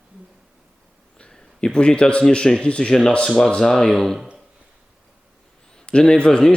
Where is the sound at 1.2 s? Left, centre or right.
Centre.